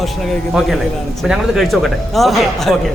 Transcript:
Okay അല്ലേ? അപ്പോൾ ഞങ്ങളിത് കഴിച്ചു നോക്കട്ടെ. ഓക്കെ.